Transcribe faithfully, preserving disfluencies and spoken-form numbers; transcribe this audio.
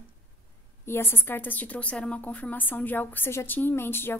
E essas cartas te trouxeram uma confirmação de algo que você já tinha em mente, de algo.